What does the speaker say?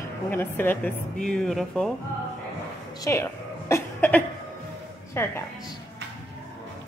I'm gonna sit at this beautiful chair. Chair couch.